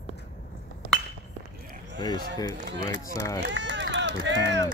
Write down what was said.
Base hit right side for Cameron.